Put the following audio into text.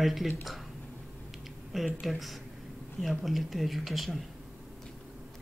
Right click, add text, यहाँ पर लिखते हैं एजुकेशन।